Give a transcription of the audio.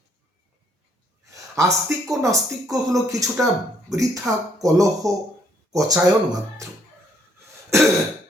আস্তিক্য নাস্তিক্য হলো কিছুটা বৃথা কলহ কচায়ন মাত্র।